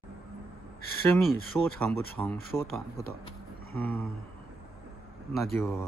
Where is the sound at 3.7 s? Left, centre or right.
Centre.